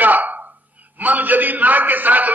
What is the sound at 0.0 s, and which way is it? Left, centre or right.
A man's voice, right.